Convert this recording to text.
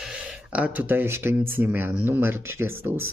A tutaj jeszcze nic nie miałem. Numer 38.